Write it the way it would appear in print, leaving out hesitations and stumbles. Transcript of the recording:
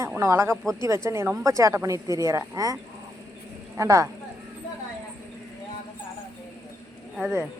உன்னை அழகாக பொத்தி வச்சா நீ ரொம்ப சேட்டை பண்ணிட்டு தெரியற. ஆ ஏண்டா அது?